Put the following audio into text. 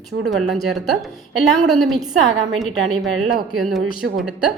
ചൂടുവെള്ളം ചേർത്ത് എല്ലാം കൂടെ ഒന്ന് മിക്സ് ആകാൻ വേണ്ടിയിട്ടാണ് ഈ വെള്ളമൊക്കെ ഒന്ന് ഒഴിച്ചു കൊടുത്ത്.